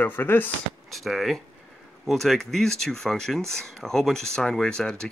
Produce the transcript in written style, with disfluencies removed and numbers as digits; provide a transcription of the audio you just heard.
So for this today, we'll take these two functions, a whole bunch of sine waves added